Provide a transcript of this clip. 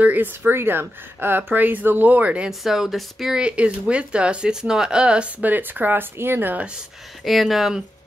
There is freedom. Praise the Lord. And so the Spirit is with us. It's not us, but it's Christ in us. And